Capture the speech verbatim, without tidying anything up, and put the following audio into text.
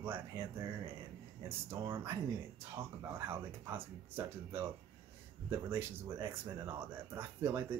Black Panther and, and Storm. I didn't even talk about how they could possibly start to develop the relations with X-Men and all that. But I feel like that.